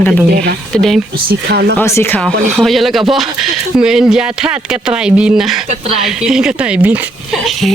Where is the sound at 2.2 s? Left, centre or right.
Centre.